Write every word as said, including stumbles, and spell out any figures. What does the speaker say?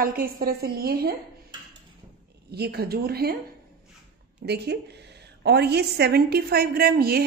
के इस तरह से लिए हैं। ये खजूर हैं देखिए, और ये पचहत्तर ग्राम ये।